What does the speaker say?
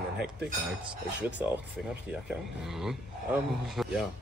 Hektik. Ich schwitze auch, deswegen habe ich die Jacke an. Ja.